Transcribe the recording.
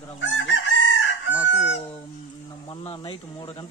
గ్రామం అండి. మాకు మొన్న నైట్ 3 గంటల.